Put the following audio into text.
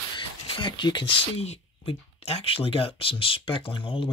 In fact, you can see we actually got some speckling all the way.